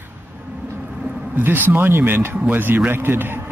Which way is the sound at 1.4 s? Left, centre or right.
Right.